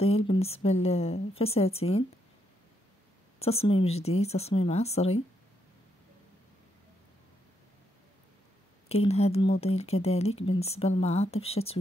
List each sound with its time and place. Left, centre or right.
0.0 s speech: centre
3.3 s speech: centre
8.8 s speech: centre